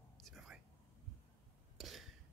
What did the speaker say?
C'est pas vrai.